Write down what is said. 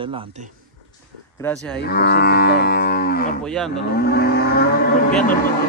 Adelante. Gracias ahí por siempre estar apoyándonos, viendo nuestro.